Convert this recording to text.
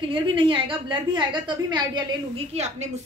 Clear भी नहीं आएगा, ब्लर भी आएगा, तभी मैं आइडिया ले लूंगी कि आपने मुझसे।